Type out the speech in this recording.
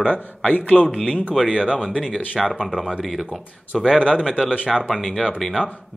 ICloud link வழியாக தான் வந்து நீங்கள் ஷேர் பண்ணுற மாதிரி இருக்கும். ஸோ வேறு ஏதாவது மெத்தடில் ஷேர் பண்ணீங்க அப்படின்னா